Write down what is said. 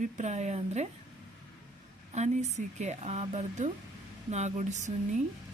ಅಭಿಪ್ರಾಯ ಅಂದರೆ ಅನಿಸಿಕೆ. ಆ ಬರ್ದು ನಾಗುಡಿಸು ನೀ.